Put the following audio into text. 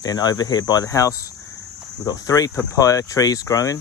Then over here by the house, we've got 3 papaya trees growing.